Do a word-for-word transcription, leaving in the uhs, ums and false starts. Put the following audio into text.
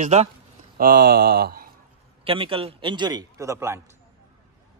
Is the uh, chemical injury to the plant.